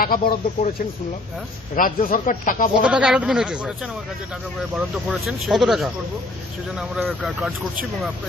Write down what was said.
টাকা বরাদ্দ করেছেন শুনলাম। হ্যাঁ? রাজ্য সরকার টাকা কত টাকা অ্যালটমেন্ট হয়েছে স্যার? করেছেন, আমার কাছে টাকা বরাদ্দ করেছেন। কত টাকা? করবো, সেজন্য আমরা কাজ করছি এবং।